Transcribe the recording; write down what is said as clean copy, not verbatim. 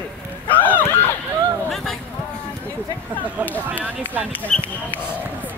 Bislang.